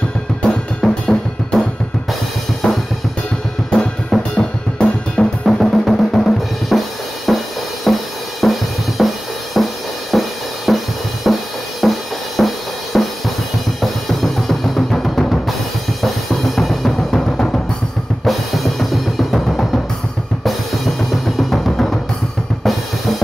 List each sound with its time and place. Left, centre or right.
0.4 s drum kit: centre
2.6 s drum kit: centre
4.1 s drum kit: centre
4.7 s drum kit: centre
5.4 s drum: centre
7.2 s music: centre
11.3 s drum: centre
16.0 s drum kit: centre
18.2 s music: centre
20.4 s drum kit: centre